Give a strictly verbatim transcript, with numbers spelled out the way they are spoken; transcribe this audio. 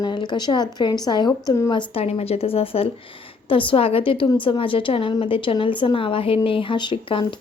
कसे आहात friends? I hope तुम्ही मस्त आणि मजेतच असाल. तर स्वागत आहे तुमचं माझ्या चॅनलमध्ये. चॅनलचं नाव आहे नेहा श्रीकांत.